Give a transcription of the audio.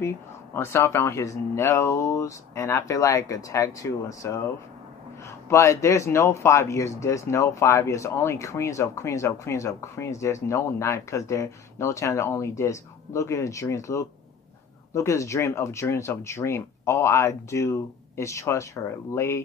On something on his nose, and I feel like a tattoo and stuff. But there's no 5 years. There's no 5 years. Only queens of queens of queens of queens. There's no knife because there's no chance. Only this. Look at his dreams. Look at his dream of dreams of dream. All I do is trust her. Lay.